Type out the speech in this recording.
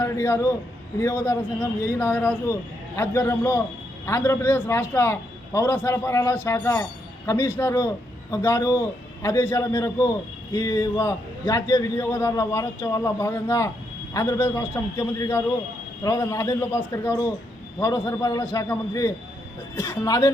రెడ్డి గారు, వినియోగదారుల సంఘం ఏఈ నాగరాజు ఆధ్వర్యంలో ఆంధ్రప్రదేశ్ రాష్ట్ర పౌర సరఫరాల శాఖ కమిషనరు గారు ఆదేశాల మేరకు ఈ జాతీయ వినియోగదారుల వారోత్సవాల్లో భాగంగా ఆంధ్రప్రదేశ్ రాష్ట్ర ముఖ్యమంత్రి గారు, తర్వాత నాదెండ్ల భాస్కర్ గారు, పౌర సరఫరాల శాఖ మంత్రి నాదెండ్ల.